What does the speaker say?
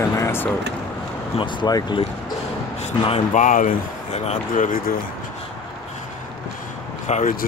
An asshole, most likely. Not involved, they're not really doing. Probably just.